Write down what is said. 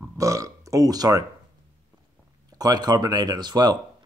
Oh, sorry. Quite carbonated as well.